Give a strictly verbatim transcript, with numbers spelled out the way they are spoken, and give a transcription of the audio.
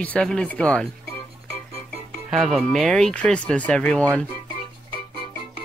Seven is gone. Have a Merry Christmas, everyone.